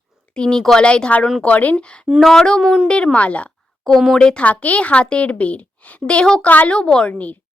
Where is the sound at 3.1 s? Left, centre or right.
Left.